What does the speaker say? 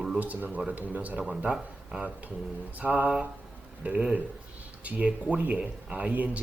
뭘로 쓰는 거를 동명사라고 한다. 아, 동사를 뒤에 꼬리에 ing.